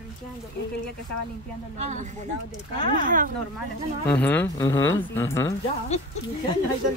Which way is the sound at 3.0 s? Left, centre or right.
Right.